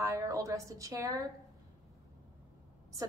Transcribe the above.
Old Rusted Chair.